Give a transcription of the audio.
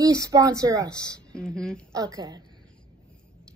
Please sponsor us. Mm-hmm. Okay.